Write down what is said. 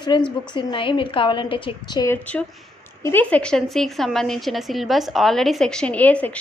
Reference books ఉన్నాయి, మీరు కావాలంటే చెక్ చేయొచ్చు. ఇది సెక్షన్ సికి సంబంధించిన syllabus. Already section A, section